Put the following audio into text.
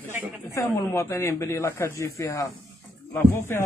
نفهموا المواطنين باللي la 4G فيها l'avant، فيها.